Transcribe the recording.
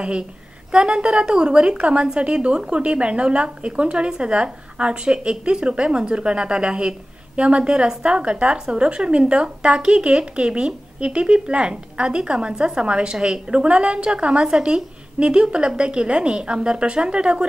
आहे. त्यानंतर आता उर्वरित कामांसाठी 2,92,39,831 रुपये मंजूर करण्यात आले आहेत. यामध्ये रस्ता, गटार, संरक्षण भिंत, टाकी, gate, cabin, ETP plant आदी कामांचा समावेश आहे. रुग्णालयांच्या कामासाठी निधी उपलब्ध केल्याने आमदार प्रशांत ठाकूर.